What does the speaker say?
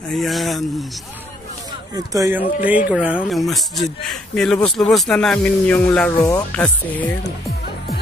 Ayan. Ito yung playground ng masjid. Nilubos-lubos na namin yung laro kasi.